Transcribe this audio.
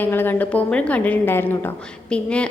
ഞങ്ങൾ കണ്ടു. പോകുമ്പോഴും കണ്ടിട്ടുണ്ടായിരുന്നു കേട്ടോ. പിന്നെ.